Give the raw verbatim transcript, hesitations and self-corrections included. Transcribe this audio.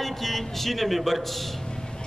Aiki shine mai barci.